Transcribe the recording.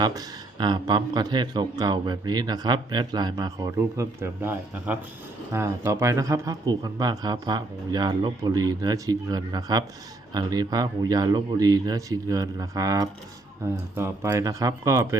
ครับ ปั๊มกระแทกเก่าๆแบบนี้นะครับ add ไลน์มาขอรูปเพิ่มเติมได้นะครับ ต่อไปนะครับพระกูกันบ้างครับ พระหูยานลพบุรีเนื้อชินเงินนะครับอันนี้พระหูยานลพบุรีเนื้อชินเงินนะครับ ต่อไปนะครับก็เป็น